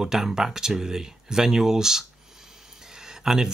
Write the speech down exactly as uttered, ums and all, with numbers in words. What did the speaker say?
Down back to the venules. And if